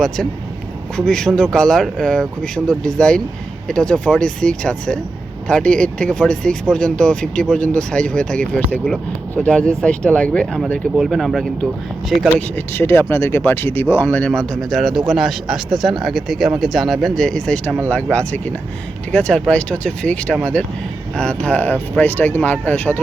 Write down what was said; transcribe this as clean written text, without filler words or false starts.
পাচ্ছেন খুবই সুন্দর কালার, খুবই সুন্দর ডিজাইন। এটা হচ্ছে 46 আছে, 38 থেকে 46 পর্যন্ত, 50 পর্যন্ত সাইজ হয়ে থাকে ভিউয়ার্স এগুলো। সো যার যে সাইজটা লাগবে আমাদেরকে বলবেন, আমরা কিন্তু সেই কালেকশন সেটাই আপনাদেরকে পাঠিয়ে দিব অনলাইনের মাধ্যমে। যারা দোকানে আসতে চান আগে থেকে আমাকে জানাবেন যে এই সাইজটা আমার লাগবে, আছে কি না, ঠিক আছে। আর প্রাইসটা হচ্ছে ফিক্সড আমাদের, প্রাইসটা একদম 17।